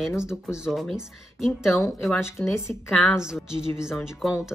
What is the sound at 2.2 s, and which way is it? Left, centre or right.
Speech, left.